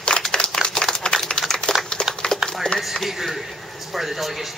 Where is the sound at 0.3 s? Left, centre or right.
Left.